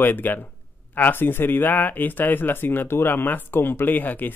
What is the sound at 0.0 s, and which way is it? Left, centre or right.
Speech, left.